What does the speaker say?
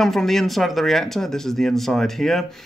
Come from the inside of the reactor. This is the inside here.